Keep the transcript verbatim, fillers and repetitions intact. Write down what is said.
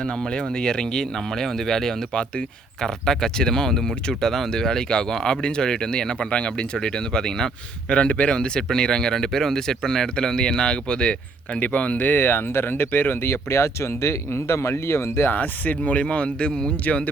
நம்மளே வந்து இறங்கி நம்மளே வந்து வேலையை வந்து பார்த்து கரெக்டாக கச்சிதமாக வந்து முடிச்சு விட்டா தான் வந்து வேலைக்கு ஆகும் அப்படின்னு சொல்லிட்டு வந்து என்ன பண்ணுறாங்க அப்படின்னு சொல்லிட்டு வந்து பார்த்தீங்கன்னா ரெண்டு பேரை வந்து செட் பண்ணிடுறாங்க. ரெண்டு பேரை வந்து செட் பண்ண இடத்துல வந்து என்ன ஆக போகுது, கண்டிப்பாக வந்து அந்த ரெண்டு பேர் வந்து எப்படியாச்சும் வந்து இந்த மல்லியை வந்து ஆசிட் மூலிமா வந்து மூஞ்சியை வந்து.